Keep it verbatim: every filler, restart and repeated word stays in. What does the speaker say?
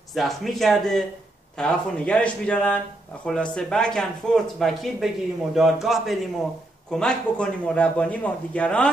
زخمی کرده، طرف رو نگرش می‌دارن و خلاصه back and forth، وکیل بگیریم و دادگاه بریم و کمک بکنیم و ربانیم و دیگران.